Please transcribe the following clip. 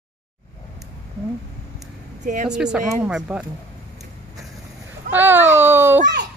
Damn Must be something wrong with my button. Oh!